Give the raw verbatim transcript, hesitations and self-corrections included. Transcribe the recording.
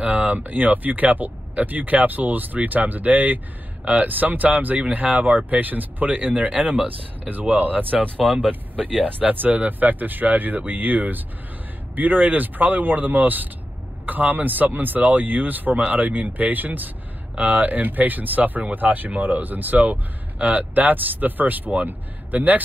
Um, you know, a few cap, a few capsules three times a day. Uh, sometimes I even have our patients put it in their enemas as well. That sounds fun, but, but yes, that's an effective strategy that we use. Butyrate is probably one of the most common supplements that I'll use for my autoimmune patients uh, and patients suffering with Hashimoto's. And so uh, that's the first one. The next